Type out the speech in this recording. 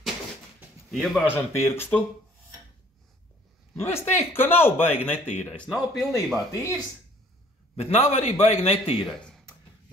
Iebāžam pirkstu. Nu, es teiktu, ka nav baigi netīrais. Nav pilnībā tīrs, bet nav arī baigi netīrais.